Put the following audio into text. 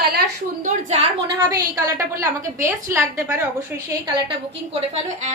Colour সুন্দর, যার মনে হবে এই কালারটা পরলে আমাকে বেস্ট লাগতে পারে, অবশ্যই সেই কালারটা বুকিং করে ফেলো।